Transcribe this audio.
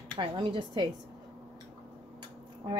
All right, let me just taste. All right.